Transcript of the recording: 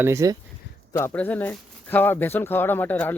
છે. તો આપણે છે ને ખાવા ભેંસોને ખવાડવા માટે રાડ.